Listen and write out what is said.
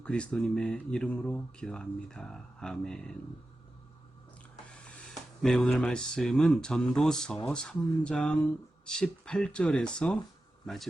그리스도님의 이름으로 기도합니다. 아멘. 네, 오늘 말씀은 전도서 3장 18절에서 마지막